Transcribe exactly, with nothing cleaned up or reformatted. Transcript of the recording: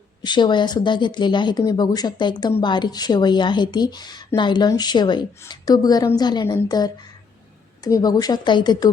शेवयासुद्धा घेतलेल्या आहे. तुम्ही बघू शकता एकदम बारीक शेवई आहे ती, नायलॉन शेवई. तूप गरम झाल्यानंतर तुम्ही बघू शकता इथे तूप.